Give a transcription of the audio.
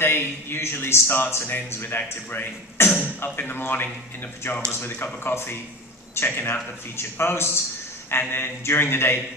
Day usually starts and ends with ActiveRain. Up in the morning in the pajamas with a cup of coffee, checking out the featured posts, and then during the day